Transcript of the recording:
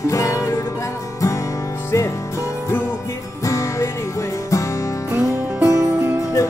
Gathered about, said, who hit who anyway? The